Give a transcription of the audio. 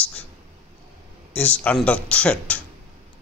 Is under threat.